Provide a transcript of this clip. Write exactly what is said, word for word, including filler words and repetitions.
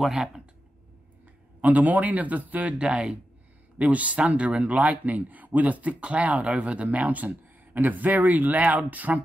What happened. On the morning of the third day, there was thunder and lightning with a thick cloud over the mountain and a very loud trumpet.